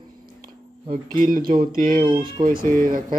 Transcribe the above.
कील जो होती है उसको ऐसे रखा।